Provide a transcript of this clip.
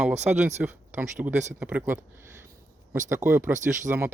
Мало саджанців, там штук 10, наприклад. Ось такою простіше замотати.